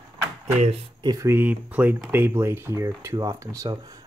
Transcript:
if we played Beyblade here too often. So